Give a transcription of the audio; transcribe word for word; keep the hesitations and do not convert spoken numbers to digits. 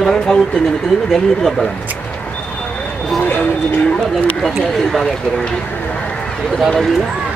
බලන්න කවුරුත් එන්නේ මෙතන ඉන්න ගැමියෝ ටිකක් බලන්න. ඉතින් කවුරුත් ඉන්න ගැමියෝ ටික පස්සේ තෙල් භාගයක් කරනවා. ඒක දාලා දීලා.